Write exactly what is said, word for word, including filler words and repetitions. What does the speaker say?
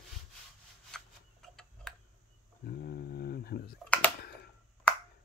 And how does it go?